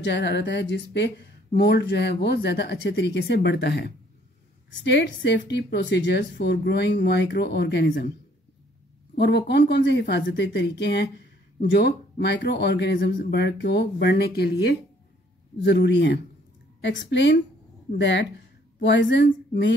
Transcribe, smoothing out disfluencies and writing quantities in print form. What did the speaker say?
हरारत है जिस पे मोल्ड जो है वो ज़्यादा अच्छे तरीके से बढ़ता है। State safety procedures for growing micro organism, और वो कौन कौन से हिफाजती तरीके हैं जो माइक्रो ऑर्गेनिजम्स को बढ़ने के लिए ज़रूरी हैं। Explain that poison may